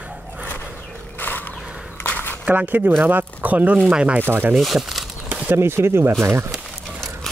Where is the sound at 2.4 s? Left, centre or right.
Right.